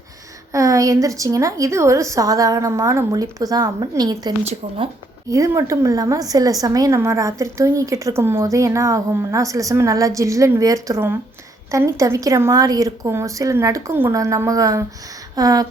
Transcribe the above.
எந்திரிச்சிங்கன்னா இது ஒரு சாதாரணமான முழிப்பு தான் அப்படின்னு நீங்கள் தெரிஞ்சுக்கணும். இது மட்டும் இல்லாமல் சில சமயம் நம்ம ராத்திரி தூங்கிக்கிட்டு இருக்கும் போது என்ன ஆகும்னா, சில சமயம் நல்லா ஜில்லுன்னு வேர்த்துரும், தண்ணி தவிக்கிற மாதிரி இருக்கும், சில நடுக்கம் குணம் நம்ம.